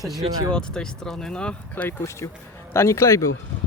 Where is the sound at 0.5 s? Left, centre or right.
Centre.